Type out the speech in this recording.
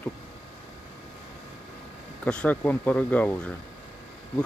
Кошак вон порыгал уже.